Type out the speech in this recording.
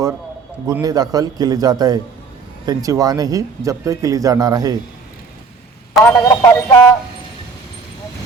गुन्हे दाखल केले जात आहे. त्यांची वाहनही जप्त केली जाणार आहे. महानगरपालिका.